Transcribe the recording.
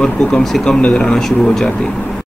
को कम से कम नज़र आना शुरू हो जाते हैं।